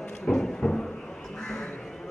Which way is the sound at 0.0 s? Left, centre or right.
Centre.